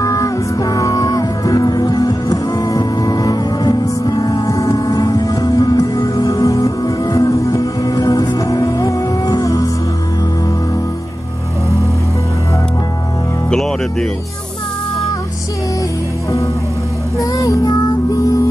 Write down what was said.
Glória a Deus.